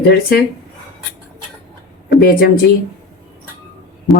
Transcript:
છે, 2 ચમચી.